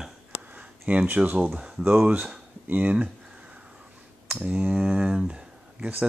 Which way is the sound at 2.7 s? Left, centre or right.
Right.